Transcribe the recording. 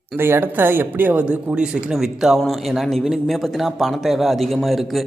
இந்த இடத்த எப்படியாவது கூடிய சீக்கிரம் விற்றாகணும். ஏன்னா நிவினுக்குமே பார்த்தீங்கன்னா பண தேவை அதிகமாக இருக்குது.